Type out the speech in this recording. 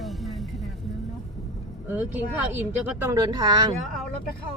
นานขนาดนั้นเนาะ เออ กินข้าวอิ่มเจ้าก็ต้องเดินทาง เดี๋ยวเอารถไปเข้า